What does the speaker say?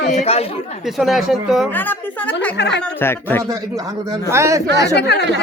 পিছনে আসেন তো। থাক থাক। আসেন।